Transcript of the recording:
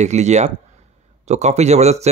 देख लीजिए आप, तो काफ़ी ज़बरदस्त।